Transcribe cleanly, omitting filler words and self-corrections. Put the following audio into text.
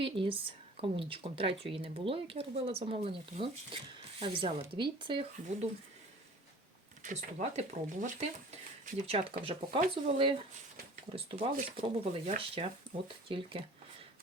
Із кавунчиком. Третьої не було, як я робила замовлення, тому взяла дві цих, буду тестувати, пробувати. Дівчатка вже показували, користувались, пробували, я ще от тільки.